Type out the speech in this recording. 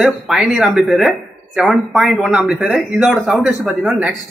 Pioneer amplifier 7.1 amplifier. இதோட sound test பார்த்தீங்கன்னா next.